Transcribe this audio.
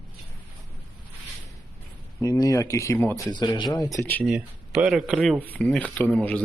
І ніяких емоцій, заряджається чи ні. Перекрив, ніхто не може.